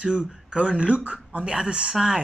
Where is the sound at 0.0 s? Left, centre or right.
Right.